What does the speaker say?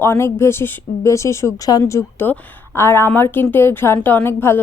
অনেক বেশি বেশি সুঘ্রাণযুক্ত, আর আমার কিন্তু এর ঘ্রাণটা অনেক ভালো।